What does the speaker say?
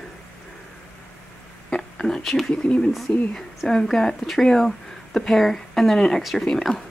Yeah, I'm not sure if you can even see. So I've got the trio, the pair, and then an extra female.